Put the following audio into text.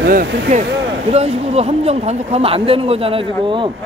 네, 그렇게 그런 식으로 함정 단속하면 안 되는 거잖아요, 지금.